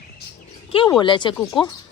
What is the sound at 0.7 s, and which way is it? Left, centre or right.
Speech, centre.